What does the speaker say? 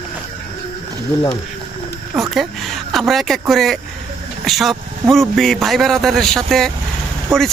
দিলাম। ওকে, আমরা এক এক করে সব মুরব্বী ভাই বেড়াদারের সাথে পরিচয়।